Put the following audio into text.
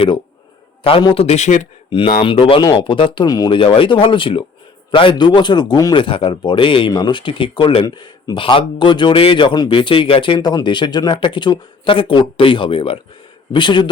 হেরো। তার মতো দেশের নাম ডোবানো অপদার্থর মরে যাওয়াই তো ভালো ছিল। প্রায় 2 বছর গুমড়ে থাকার পরে এই মানুষটি ঠিক করলেন, ভাগ্য জোরে যখন বেঁচেই গেছেন তখন দেশের জন্য একটা কিছু তাকে করতেই হবে। এবার বিশ্বযুদ্ধ।